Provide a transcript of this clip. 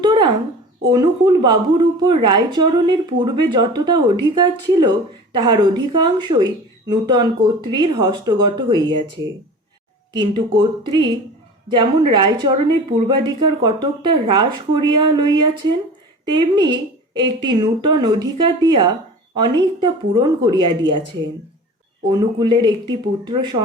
সুতরাং অনুকূল বাবুর উপর রায়চরণের পূর্বে যতটা অধিকার ছিল তাহার অধিকাংশই নূতন কর্ত্রীর হস্তগত হইয়াছে। কিন্তু কর্ত্রী যেমন রায়চরণের পূর্বাধিকার কতকটা হ্রাস করিয়া লইয়াছেন, তেমনি একটি নূতন অধিকার দিয়া অনেকটা পূরণ করিয়া দিয়াছেন। অনুকূলের একটি পুত্র।